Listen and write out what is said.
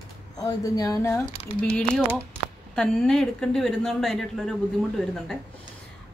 ഇത് ഞാൻ വീഡിയോ തന്നെ എടുക്കേണ്ടി വരുന്നതുകൊണ്ട് അതിന്റെയായിട്ടുള്ളൊരു ബുദ്ധിമുട്ട് വരുന്നുണ്ട്.